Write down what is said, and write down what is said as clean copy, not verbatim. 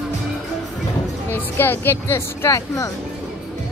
Let's go get the strike, Mom.